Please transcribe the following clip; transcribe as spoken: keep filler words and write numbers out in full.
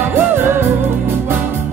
Woo!